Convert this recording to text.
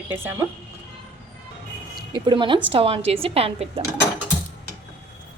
పెట్టేసాము. ఇప్పుడు మనం stove on చేసి ప్యాన్ పెడతాము.